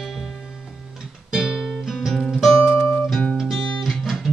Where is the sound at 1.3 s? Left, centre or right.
Centre.